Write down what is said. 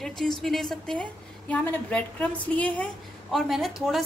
चीज़ भी ले सकते हैं। यहाँ मैंने ब्रेड क्रम्स लिए हैं और मैंने थोड़ा